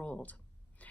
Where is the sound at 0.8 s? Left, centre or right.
Left.